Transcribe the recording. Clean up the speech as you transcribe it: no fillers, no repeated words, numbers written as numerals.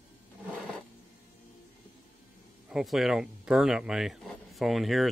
Hopefully I don't burn up my phone here.